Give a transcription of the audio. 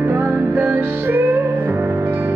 我的心。